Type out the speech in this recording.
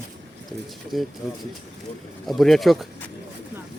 35, 30. А бурячок?